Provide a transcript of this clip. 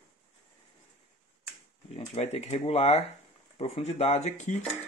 A gente vai ter que regular a profundidade aqui.